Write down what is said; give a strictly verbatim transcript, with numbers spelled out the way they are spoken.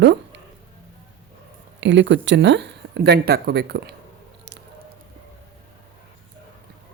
ಇಲ್ಲಿ ಕುಚ್ಚನ್ನು ಗಂಟು ಹಾಕ್ಕೋಬೇಕು.